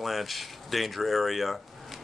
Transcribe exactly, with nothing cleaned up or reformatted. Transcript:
Avalanche danger area.